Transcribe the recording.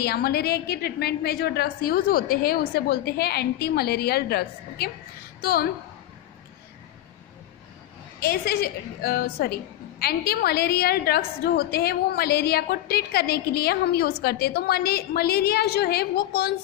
Malaria के treatment में जो ड्रग्स यूज़ होते हैं उसे बोलते हैं anti malarial drugs. Okay, तो ऐसे anti malarial drugs जो होते हैं वो मलेरिया को ट्रीट करने के लिए हम यूज़ करते हैं। तो मलेरिया जो है वो कौन